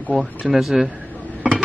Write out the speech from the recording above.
锅真的是。